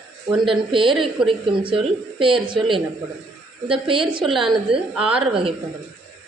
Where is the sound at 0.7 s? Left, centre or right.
Centre.